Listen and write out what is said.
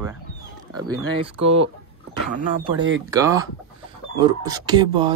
अभी ना इसको उठाना पड़ेगा और उसके बाद।